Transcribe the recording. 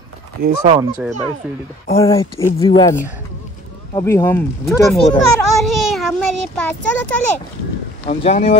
ऐसा होना चाहिए भाई field. Alright everyone, अभी हम रिटर्न हो रहा है। और है हमारे पास, चलो चले। हम जाने।